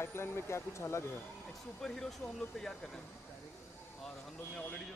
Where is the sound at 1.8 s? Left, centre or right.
Centre.